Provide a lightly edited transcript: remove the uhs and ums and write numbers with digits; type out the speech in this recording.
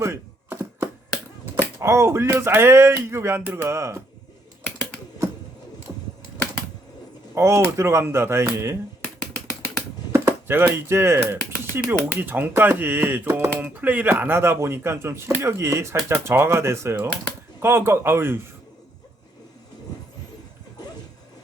아우, 흘려서, 에이, 이거 왜 안 들어가? 어우, 들어갑니다. 다행히. 제가 이제 PCB 오기 전까지 좀 플레이를 안 하다 보니까 좀 실력이 살짝 저하가 됐어요. 아유.